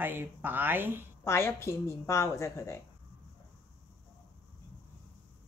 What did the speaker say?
係擺擺一片麵包嘅啫，佢哋。